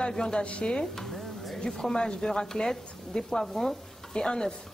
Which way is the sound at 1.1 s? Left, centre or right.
Centre.